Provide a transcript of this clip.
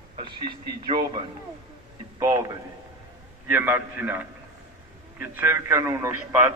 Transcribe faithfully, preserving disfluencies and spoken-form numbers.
Assisti i giovani, i poveri, gli emarginati, che cercano uno spazio.